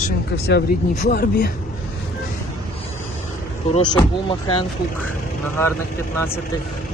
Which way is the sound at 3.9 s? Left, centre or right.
Centre.